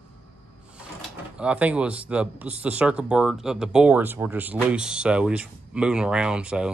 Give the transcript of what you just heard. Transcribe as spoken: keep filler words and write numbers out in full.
I think it was the, the circuit board, uh, the boards were just loose, so we just moving around. So.